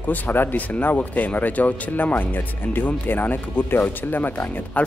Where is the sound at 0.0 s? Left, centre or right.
Left.